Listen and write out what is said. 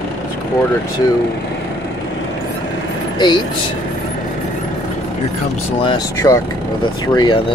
It's 7:45. Here comes the last truck of the three on